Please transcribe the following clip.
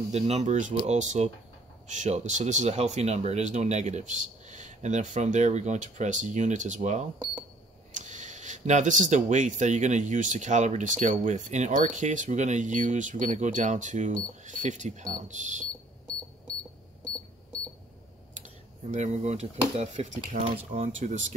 The numbers will also show. So this is a healthy number. There's no negatives. And then from there, we're going to press unit as well. Now, this is the weight that you're going to use to calibrate the scale with. In our case, we're going to go down to 50 pounds. And then we're going to put that 50 pounds onto the scale.